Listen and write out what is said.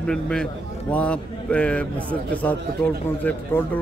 Minute में वहाँ मस्जिद के साथ पेट्रोल पंप से पेट्रोल।